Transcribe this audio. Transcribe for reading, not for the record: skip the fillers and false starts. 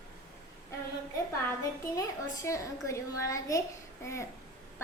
നമുക്ക് പാകത്തിന് കുറച്ച് കുരുമുളക്.